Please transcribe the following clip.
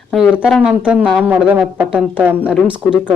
ನಾ ಇರ್ತಾರಣ ಅಂತಂದು ನಾ ಮಾಡಿದೆ. ಮತ್ತು ಪಟ್ಟಂತ ಅರುಣ್ ಸ್ಕೂಲಿಗೆ.